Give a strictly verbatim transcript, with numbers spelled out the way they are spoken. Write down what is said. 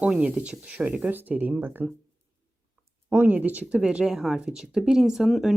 on yedi çıktı. Şöyle göstereyim bakın. on yedi çıktı ve R harfi çıktı. Bir insanın